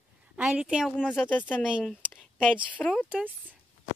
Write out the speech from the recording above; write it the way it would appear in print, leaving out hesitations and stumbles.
Aí ele tem algumas outras também, pé de frutas.